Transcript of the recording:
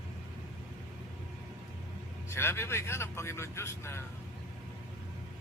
Sinabi ba ika ng Panginoon Diyos na